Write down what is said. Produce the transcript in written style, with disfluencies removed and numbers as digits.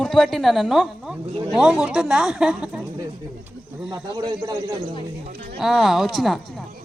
గుర్తుపట్టిందా నన్ను? మోహన్ గుర్తుందా? వచ్చిన.